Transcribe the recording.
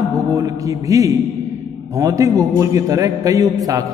भूगोल की भी भौतिक भूगोल की तरह कई उपशाखा।